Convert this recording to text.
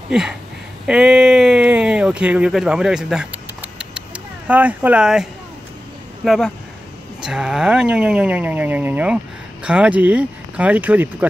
예. 오케이, 그럼 여기까지 마무리하겠습니다. Hi, hola. 일로 와봐. 자, 냥냥냥냥냥냥냥냥. 강아지 키워도 이쁠 것 같아.